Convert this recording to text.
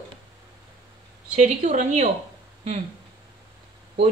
ശരിക്കും ഉറങ്ങിയോ? ഉം.